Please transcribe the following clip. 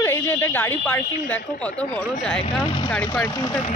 এই যে এটা গাড়ি পার্কিং, দেখো কত বড় জায়গা গাড়ি পার্কিংটা।